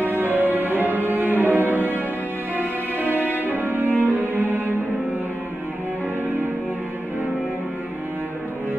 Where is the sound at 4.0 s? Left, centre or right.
Right.